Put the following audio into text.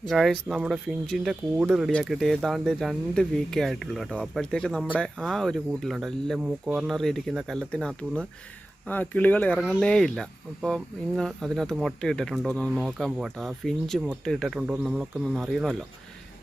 Guys, നമ്മുടെ ഫിഞ്ചിന്റെ കൂട് റെഡിയാക്കിയിട്ട് ഏതാണ്ട് 2 വീക്കേ ആയിട്ടുള്ളൂ കേട്ടോ. അപ്പോഴത്തേക്ക് നമ്മുടെ ആ ഒരു കൂട്ടിലുണ്ട് എല്ലാം കോർണറിൽ ഇരിക്കുന്ന കലത്തിനകത്തുനിന്ന് ആ കിളികൾ ഇറങ്ങുന്നേ ഇല്ല. അപ്പം ഇന്ന് അതിനകത്ത് മുട്ട ഇട്ടിട്ടുണ്ടോ എന്നൊന്ന് നോക്കാൻ പോകട്ടോ. ആ ഫിഞ്ച് മുട്ട ഇട്ടിട്ടുണ്ടോ എന്ന് നമ്മളൊക്കെ ഒന്ന് അറിയണമല്ലോ.